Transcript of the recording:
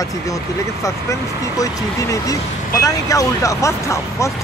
चीज़ें होती है, लेकिन सस्पेंस की कोई चीज़ ही नहीं थी। पता नहीं क्या उल्टा। First half.